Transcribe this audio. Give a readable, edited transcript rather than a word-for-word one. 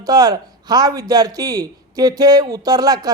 तर हा विद्यार्थी तेथे उतरला.